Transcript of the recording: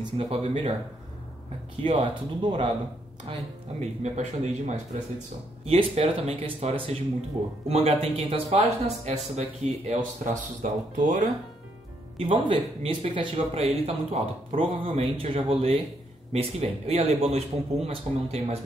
Assim dá pra ver melhor. Aqui, ó, é tudo dourado. Ai, amei, me apaixonei demais por essa edição. E eu espero também que a história seja muito boa. O mangá tem 500 páginas, essa daqui é os traços da autora. E vamos ver, minha expectativa pra ele tá muito alta. Provavelmente eu já vou ler mês que vem. Eu ia ler Boa Noite Punpun, mas como eu não tenho mais